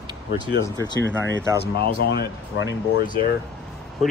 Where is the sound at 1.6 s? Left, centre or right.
Left.